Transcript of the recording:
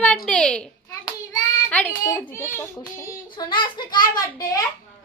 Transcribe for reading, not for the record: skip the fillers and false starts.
Birthday. আরে তোর জিজ্ঞাসা করছে। সোনা, আজকে কার বার্থডে?